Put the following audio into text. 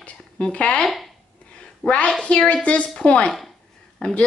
Okay? Right here at this point, I'm just